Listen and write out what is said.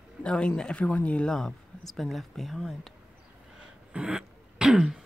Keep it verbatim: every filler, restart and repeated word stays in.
Knowing that everyone you love has been left behind.